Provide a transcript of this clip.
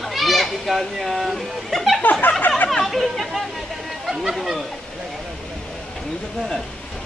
Lihat ikannya. Tunggu, tunggu. Nunjuk nggak?